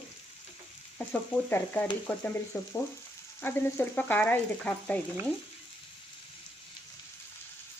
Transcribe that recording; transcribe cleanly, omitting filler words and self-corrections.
ಸೊಪ್ಪು, ತರಕಾರಿ, ಕೊತ್ತಂಬರಿ ಸೊಪ್ಪು, ಅದನ್ನು ಸ್ವಲ್ಪ ಖಾರ ಇದಕ್ಕೆ ಹಾಕ್ತಾಯಿದ್ದೀನಿ.